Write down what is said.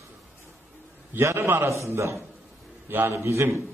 Yarım arasında, yani bizim